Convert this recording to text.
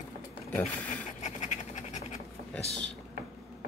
F S.